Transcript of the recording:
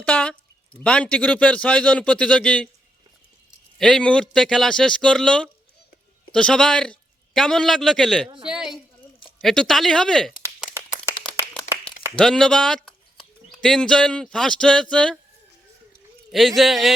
বান্টি গ্রুপের 6 জন প্রতিযোগী এই মুহূর্তে খেলা শেষ করলো। তো সবার কেমন লাগলো খেলে? একটু তালি হবে। ধন্যবাদ। তিনজন ফার্স্ট হয়েছে। এই যে।